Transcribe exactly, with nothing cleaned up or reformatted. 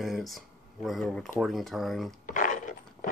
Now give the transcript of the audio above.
Minutes worth of recording time.